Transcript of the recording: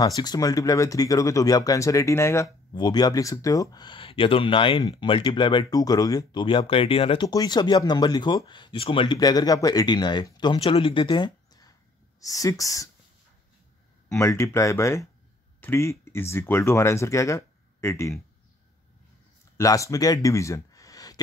हाँ, 6 multiply by 3 करोगे तो भी आपका आंसर 18 आएगा, वो भी आप लिख सकते हो। या तो 9 मल्टीप्लाई बाय 2 करोगे तो भी आपका 18 आ रहा है। तो कोई सा भी आप नंबर लिखो जिसको मल्टीप्लाई करके आपका 18 आए। तो हम चलो लिख देते हैं 6 multiply by 3 is equal to हमारा आंसर क्या आएगा 18। लास्ट में क्या है, डिवीजन।